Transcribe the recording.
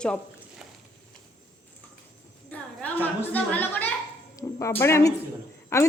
Chop. বাবারে, আমি।